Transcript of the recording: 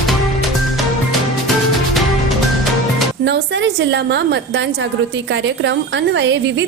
નવસારી જિલ્લામાં મતદાન જાગૃતિ કાર્યક્રમ અન્વયે વિવિધ